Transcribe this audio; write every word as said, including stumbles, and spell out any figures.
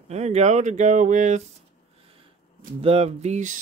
There you go, to go with the V.